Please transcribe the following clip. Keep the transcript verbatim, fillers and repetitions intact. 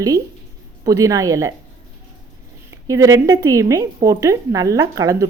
புதினா இலை, இது ரெண்டத்தையுமே போட்டு நல்லா கலந்து.